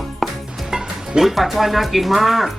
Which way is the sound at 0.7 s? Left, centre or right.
Right.